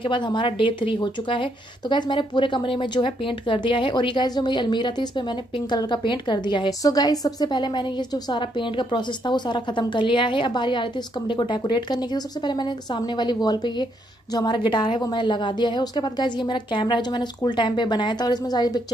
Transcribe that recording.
के बाद हमारा डे 3 हो चुका है। तो गाइस मैंने पूरे कमरे में जो है पेंट कर दिया है और ये गाइस जो मेरी अलमीरा थी इस पर मैंने पिंक कलर का पेंट कर दिया है। सो गाइस सबसे पहले मैंने ये जो सारा पेंट का प्रोसेस था वो सारा खत्म कर लिया है। अब बारी आ रही थी इस कमरे को डेकोरेट करने की। तो सबसे पहले मैंने सामने वाली वॉल पे ये जो हमारा गिटार है वो मैंने लगा दिया है। उसके बाद गाइस ये मेरा कैमरा है जो मैंने स्कूल टाइम पे बनाया था और इसमें सारी पिक्चर।